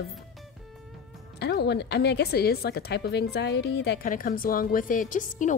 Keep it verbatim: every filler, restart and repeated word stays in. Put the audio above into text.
I don't want, I mean, I guess it is like a type of anxiety that kinda comes along with it. Just, you know,